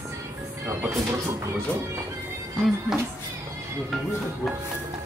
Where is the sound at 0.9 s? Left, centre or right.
Right.